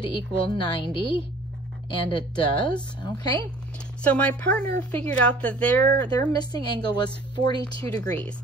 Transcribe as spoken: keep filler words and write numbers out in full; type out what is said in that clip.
Equal ninety, and it does, okay? So my partner figured out that their, their missing angle was forty-two degrees.